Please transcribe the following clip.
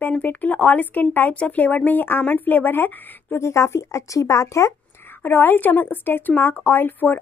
Benefit के लिए all skin types या फ्लेवर में ये आमंड फ्लेवर है, जो कि काफ़ी अच्छी बात है। रॉयल चमक stretch mark oil for